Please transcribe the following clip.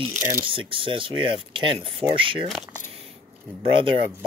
Success. We have Ken Forshear, brother of